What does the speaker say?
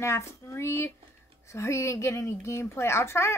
FNAF 3. Sorry you didn't get any gameplay. I'll try.